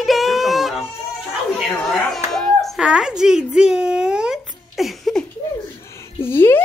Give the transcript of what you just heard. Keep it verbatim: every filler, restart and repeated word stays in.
Hi, G D. Yeah.